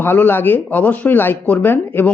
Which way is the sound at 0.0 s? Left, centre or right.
Left.